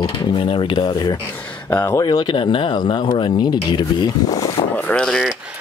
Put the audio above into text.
We may never get out of here. What you're looking at now is not where I needed you to be, but rather